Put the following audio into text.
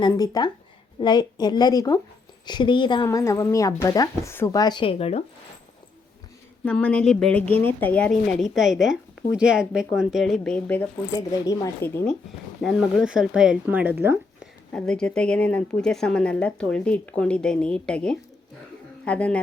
ನಂದಿತಾ. ಎಲ್ಲರಿಗೂ ಶ್ರೀರಾಮ ನವಮಿ ಹಬ್ಬದ ಶುಭಾಶಯಗಳು. ನಮ್ಮನೇಲಿ ಬೆಳಗ್ಗೆನೇ ತಯಾರಿ ನಡೀತಾ ಇದೆ. ಪೂಜೆ ಆಗಬೇಕು ಅಂತೇಳಿ ಬೇಗ ಬೇಗ ಪೂಜೆಗೆ ರೆಡಿ ಮಾಡ್ತಿದ್ದೀನಿ. ನನ್ನ ಮಗಳು ಸ್ವಲ್ಪ ಹೆಲ್ಪ್ ಮಾಡಿದ್ಲು. ಅದ್ರ ಜೊತೆಗೇ ನಾನು ಪೂಜೆ ಸಾಮಾನೆಲ್ಲ ತೊಳೆದು ಇಟ್ಕೊಂಡಿದ್ದೆ ನೀಟಾಗಿ. ಅದನ್ನೆಲ್ಲ.